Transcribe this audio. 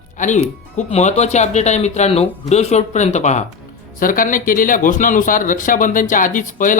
आणि खूप महत्त्वाची अपडेट आहे मित्रांनो, व्हिडिओ शेवटपर्यंत पहा. सरकारने केलेल्या घोषणानुसार रक्षाबंधनच्या आधीच पहिला.